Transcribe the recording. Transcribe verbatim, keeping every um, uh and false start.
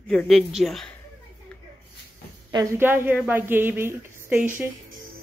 Your ninja. As we got here, my gaming station.